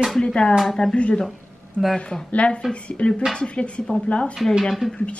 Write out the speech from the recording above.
Couler ta bûche dedans. D'accord. Là, le petit flexi-pamp là, celui-là il est un peu plus petit.